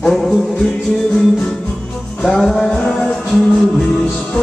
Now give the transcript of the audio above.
Or could it really be that I heard you whisper?